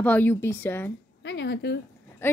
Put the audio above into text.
About you be sad? I know, dude.